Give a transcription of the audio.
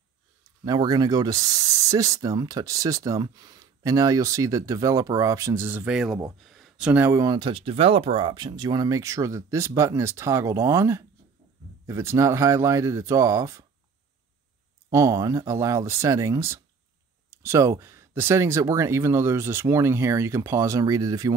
Now we're going to go to System, touch System, and now you'll see that Developer Options is available. So now we want to touch Developer Options. You want to make sure that this button is toggled on. If it's not highlighted, it's off. On, allow the settings. So the settings that we're going to, even though there's this warning here, you can pause and read it if you want.